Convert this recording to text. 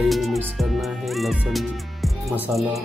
Mix करना है, लहसुन मसाला।